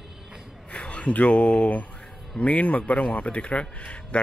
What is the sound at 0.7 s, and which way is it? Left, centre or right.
A man's voice, left.